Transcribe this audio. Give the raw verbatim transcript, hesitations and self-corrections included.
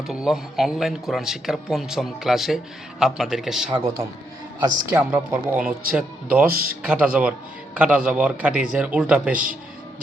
রহমতুল্লাহ। Online কোরআন শিক্ষার পঞ্চম ক্লাসে আপনাদেরকে স্বাগতম। আজকে আমরা পড়ব অনুচ্ছেদ দশ, খাটা জবর, খাটা জবর, কাটিজের উল্টা পেশ।